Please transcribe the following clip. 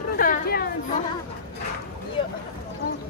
Io.